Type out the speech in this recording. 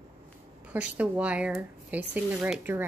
Push the wire facing the right direction.